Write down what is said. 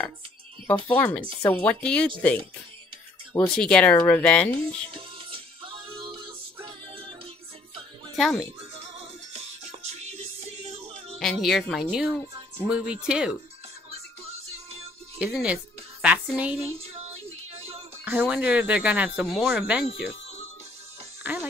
Performance. So what do you think? Will she get her revenge? Tell me. And here's my new movie too. Isn't this fascinating? I wonder if they're gonna have some more Avengers. I like.